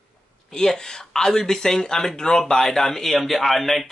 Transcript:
Yeah, I will be saying, I mean, do not buy the AMD R9.